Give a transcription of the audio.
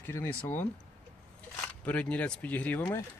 Шкіряний салон, передній ряд з підігрівами.